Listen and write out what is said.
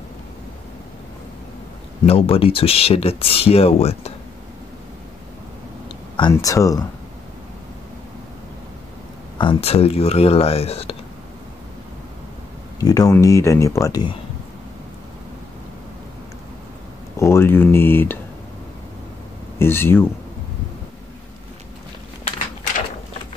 Nobody to shed a tear with. Until you realized you don't need anybody. All you need is you.